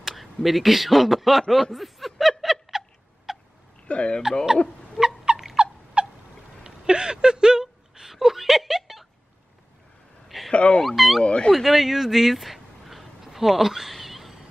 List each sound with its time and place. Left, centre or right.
0.1 s speech: centre
1.5 s snicker: centre
3.3 s a sound: centre
3.8 s speech: left
5.0 s fowl: right
6.0 s bird: right
6.6 s a sound: centre
10.2 s a sound: centre
10.5 s dog: left
11.0 s dog: centre
11.2 s speech: left
11.5 s a sound: centre